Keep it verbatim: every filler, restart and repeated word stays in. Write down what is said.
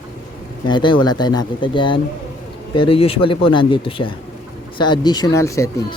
Kaya ito, wala tayong nakita dyan. Pero usually po nandito siya sa additional settings.